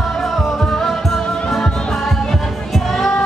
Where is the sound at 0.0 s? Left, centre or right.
Centre.